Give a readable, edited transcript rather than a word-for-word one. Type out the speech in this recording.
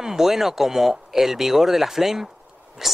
Bueno como el vigor de la Flame?